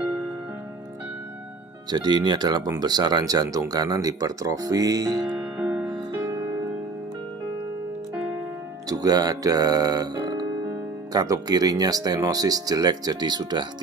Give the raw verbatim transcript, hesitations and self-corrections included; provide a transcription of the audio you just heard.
Jadi ini adalah pembesaran jantung kanan, hipertrofi. Juga ada katup kirinya stenosis jelek, jadi sudah